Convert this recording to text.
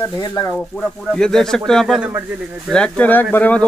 ढेर लगा हुआ पूरा पूरा, जैसे ये देख सकते हो यहाँ बोलेंगे जैसे पर मर्जी लेंगे, 2 रैक के रैक भरे हुए। रुपये 3 रुपये।